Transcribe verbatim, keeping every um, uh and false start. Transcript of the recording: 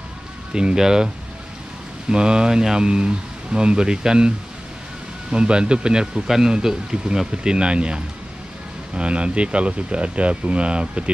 Tinggal menyam, memberikan, membantu penyerbukan untuk di bunga betinanya. Nah, nanti kalau sudah ada bunga betina.